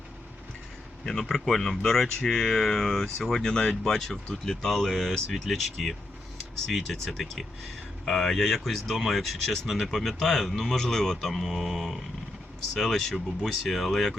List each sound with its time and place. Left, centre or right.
1.3 s speech: centre
11.4 s speech: centre
12.7 s speech: centre